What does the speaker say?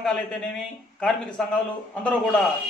సంఘాలు అయితేనేమి, కార్మిక సంఘాలు అందరూ కూడా.